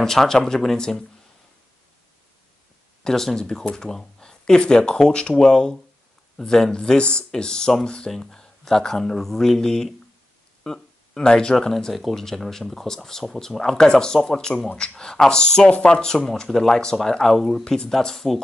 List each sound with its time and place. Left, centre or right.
0.0 s speech: centre
3.0 s speech: centre
10.6 s a sound: centre
12.1 s speech: centre
13.7 s speech: centre
16.4 s speech: centre